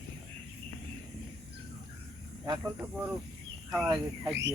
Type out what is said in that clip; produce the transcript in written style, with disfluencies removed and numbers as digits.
এখন তো গরু খাওয়া খাই।